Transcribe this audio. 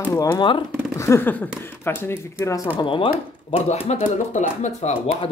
هو عمر. فعشان هيك في كثير ناس معهم عمر، وبرضه أحمد. هلا نقطة لأحمد، ف1.